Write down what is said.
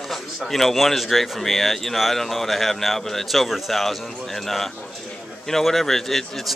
You know, one is great for me. I don't know what I have now, but it's over 1,000, and you know, whatever. It's